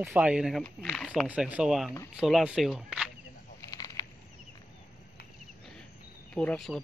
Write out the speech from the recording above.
ไฟนะครับส่องแสงสว่างโซลาร์เซลล์ ผู้รักสุข